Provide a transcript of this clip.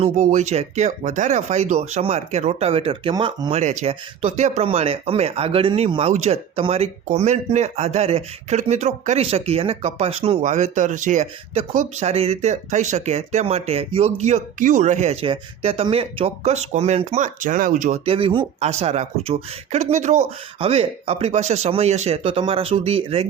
અનુભવ હોય છે કે વધારે ફાયદો સમાર કે રોટાવેટર કેમાં મળે છે, તો તે પ્રમાણે અમે આગળની માવજત તમારી કોમેન્ટને આધારે ખેડૂત મિત્રો કરી શકીએ અને કપાસનું વાવેતર છે તે ખૂબ સારી રીતે થઈ શકે તે માટે યોગ્ય કયું રહે છે તે તમે ચોક્કસ કોમેન્ટમાં જણાવજો તેવી હું આશા રાખું છું. ખેડૂત મિત્રો, હવે આપણી પાસે સમય હશે તો તમારા સુધી.